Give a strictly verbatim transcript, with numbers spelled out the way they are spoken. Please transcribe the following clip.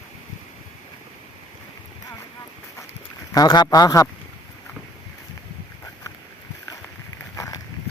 เอาครับเอาครับ